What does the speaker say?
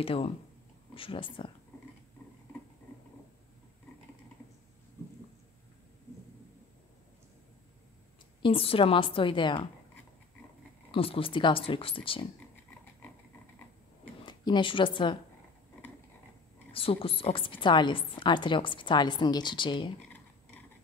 Şurası. Incisura mastoidea, musculus digastricus için. Yine şurası sulcus occipitalis, arteria occipitalis'in geçeceği.